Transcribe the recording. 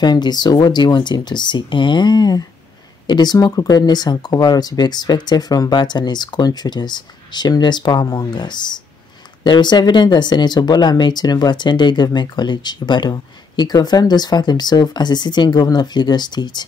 Confirmed it, so what do you want him to say? It is more crookedness and cover-up to be expected from Bat and his contributors, shameless powermongers. There is evidence that Senator Bola Ahmed Tinubu attended Government College, Ibadan. He confirmed this fact himself as a sitting governor of Lagos State.